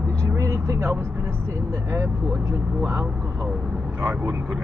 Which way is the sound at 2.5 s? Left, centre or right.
Right.